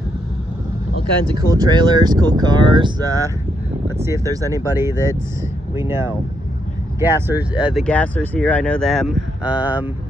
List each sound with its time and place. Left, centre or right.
1.5 s speech: centre